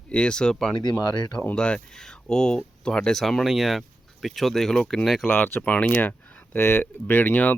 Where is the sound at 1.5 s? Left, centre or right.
Centre.